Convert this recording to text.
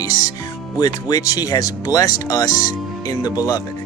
With which he has blessed us in the beloved.